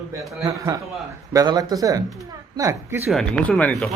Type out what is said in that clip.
ব্যথা লাগতেছে? না, কিছু হয়নি, মুসলমানই তো।